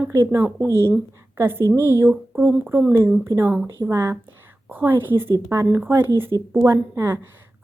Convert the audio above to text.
คลิปน้องอุ๋งอิ๋งก็สิมีอยู่กลุ่มกลุ่มหนึ่งพี่น้องที่ว่า คอยที่สิปั่นคอยที่สิป่วนนะ